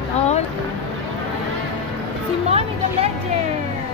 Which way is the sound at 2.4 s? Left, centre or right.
Right.